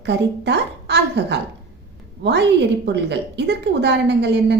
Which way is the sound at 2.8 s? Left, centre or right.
Right.